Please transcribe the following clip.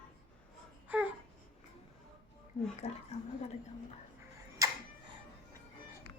Kale kamlo, kale kamlo.